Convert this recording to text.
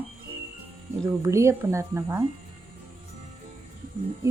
ಇದು ಬಿಳಿಯ ಪುನರ್ನವ.